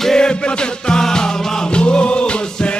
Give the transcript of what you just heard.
के पछतावा हो।